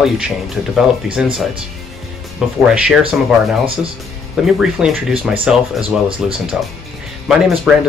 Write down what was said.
Value chain to develop these insights. Before I share some of our analysis, let me briefly introduce myself as well as Lucintel. My name is Brandon